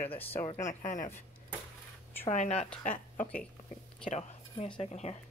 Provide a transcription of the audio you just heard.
This, so we're going to kind of try not to, okay, kiddo, give me a second here.